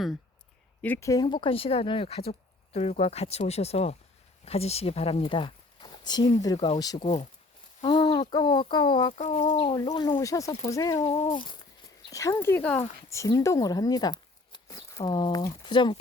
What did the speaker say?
이렇게 행복한 시간을 가족들과 같이 오셔서 가지시기 바랍니다. 지인들과 오시고, 아, 아까워, 아까워, 아까워. 얼른 얼른 오셔서 보세요. 향기가 진동을 합니다. 부자.